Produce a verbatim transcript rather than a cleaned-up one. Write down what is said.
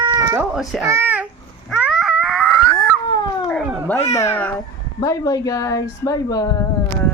Ikaw o si ate? Ah, bye-bye. Bye-bye, guys. Bye-bye.